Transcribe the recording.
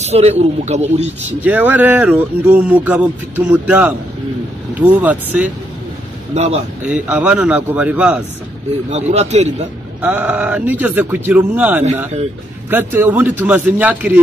Umusore, uri umugabo, uri iki? Ngewe rero ndi umugabo, mfite umudamu, ndubatse. N'abana? Abana ntabwo bari baza. Ntabwo uratera inda? Nigeze kugira umwana, ubundi tumaze imyaka 7.